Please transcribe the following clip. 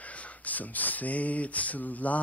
Some say it's a lie.